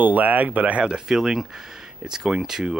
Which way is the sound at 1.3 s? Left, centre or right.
Centre.